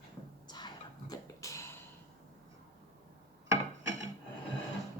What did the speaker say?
자, 여러분들 이렇게.